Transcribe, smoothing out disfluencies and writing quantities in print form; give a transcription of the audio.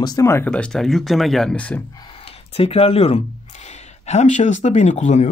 Değil mi arkadaşlar? Yükleme gelmesi. Tekrarlıyorum. Hem şahısta beni kullanıyoruz.